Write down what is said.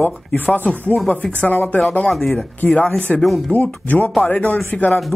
E faça um furo para fixar na lateral da madeira, que irá receber um duto de uma parede onde ficará